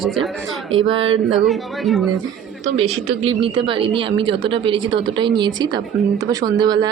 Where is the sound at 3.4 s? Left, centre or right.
Right.